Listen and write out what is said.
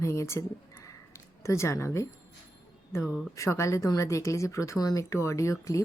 ভেঙেছে তো জানাবে। তো সকালে তোমরা দেখলে যে প্রথম আমি একটু অডিও ক্লিপ।